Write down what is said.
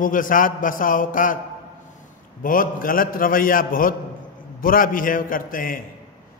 के साथ बसा औक़ात बहुत गलत रवैया, बहुत बुरा बिहेव करते हैं।